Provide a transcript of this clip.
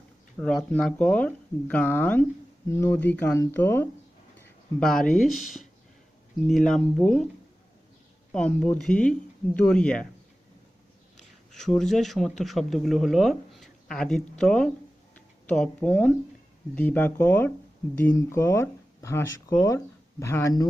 রত্নাকর, গাং, নদীকান্ত, বারিশ, নীলাম্বু, অম্বুধি, দরিয়া। সূর্যের সমার্থক শব্দগুলো হলো আদিত্য, তপন, দিবাকর, দিনকর, ভাস্কর, ভানু।